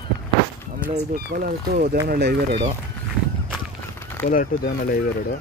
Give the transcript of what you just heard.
ಆಮೇಲೆ ಇದು Kolar to Devanahalli highway road, Kolar to Devanahalli highway road.